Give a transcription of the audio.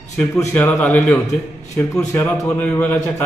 शिरपूर शहरात आलेले होते. शिरपूर शहरात वन विभागाच्या.